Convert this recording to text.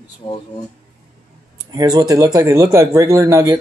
Here's what they look like. They look like regular nuggets.